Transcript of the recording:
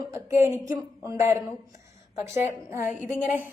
ഒക്കെ എനിക്കും ഉണ്ടായിരുന്നു. പക്ഷെ ഇതിങ്ങനെ.